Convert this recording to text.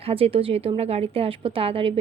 যেত, যেহেতু আমরা গাড়িতে আসবো তাড়াতাড়ি।